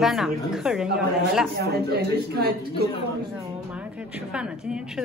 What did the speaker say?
饭了，客人要来了。我马上开始吃饭了，今天吃。